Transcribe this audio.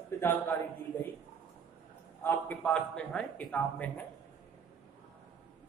जानकारी दी गई, आपके पास में है, किताब में है।